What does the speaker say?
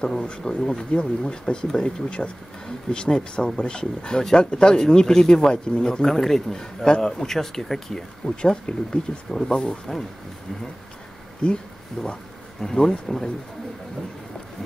Что и он сделал, ему спасибо, эти участки. Лично я писал обращение. Давайте, не перебивайте меня. Конкретнее. Участки какие? Участки любительского рыболовства. Понятно. Угу. Их два. В Долинском районе.